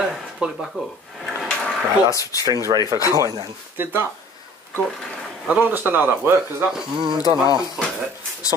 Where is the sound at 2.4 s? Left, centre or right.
Right.